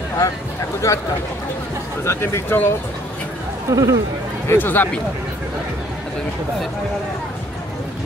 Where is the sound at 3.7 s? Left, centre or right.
Right.